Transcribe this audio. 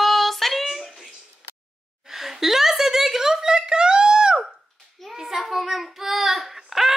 Salut! Là, c'est des gros flocons! Et ça fond même pas!